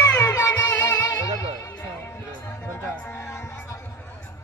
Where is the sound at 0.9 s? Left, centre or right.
Left.